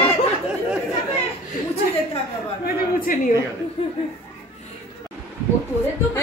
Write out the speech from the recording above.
মুছে যেতে হবে আবার। মুছে নিও। ও তোদের তো।